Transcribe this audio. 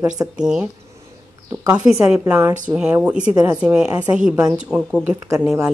कर सकती हैं। तो काफ़ी सारे प्लांट्स जो हैं वो इसी तरह से मैं ऐसा ही बंच उनको गिफ्ट करने वाली।